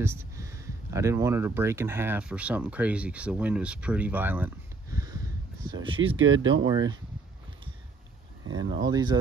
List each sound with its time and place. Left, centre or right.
0.0 s speech: centre
4.9 s a sound: centre
5.9 s speech: right
6.5 s speech: centre
8.6 s speech: centre